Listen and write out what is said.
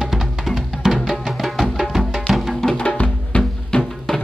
(no speech)